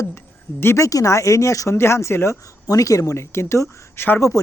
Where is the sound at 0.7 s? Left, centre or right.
Left.